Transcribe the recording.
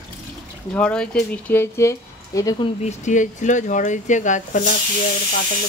ঝড় হয়েছে, বৃষ্টি হয়েছে। এই দেখুন বৃষ্টি হয়েছিল, ঝড় হয়েছে, গাছপালা পুরো একবারে পাতাগুলো।